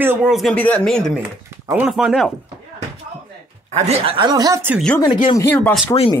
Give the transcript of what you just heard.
The world's going to be that mean to me. I want to find out. Yeah, call them then. I don't have to. You're going to get them here by screaming.